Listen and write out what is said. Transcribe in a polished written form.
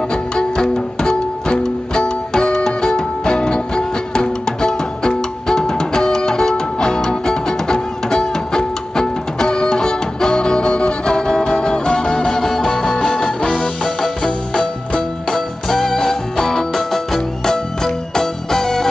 (no speech)